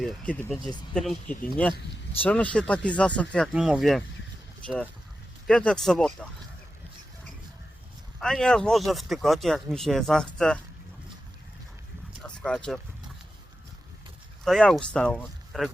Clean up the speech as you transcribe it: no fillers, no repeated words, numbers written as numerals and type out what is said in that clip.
Kiedy będzie stream, kiedy nie. Trzymam się takich zasad, jak mówię, że piątek, sobota. A nie może w tygodniu, jak mi się zachce. A słuchajcie, to ja ustalam.